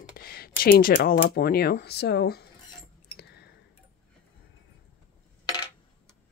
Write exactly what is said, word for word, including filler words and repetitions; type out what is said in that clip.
change it all up on you. So.